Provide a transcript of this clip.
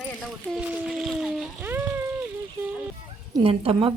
ನನ್ನ ತಮ್ಮ.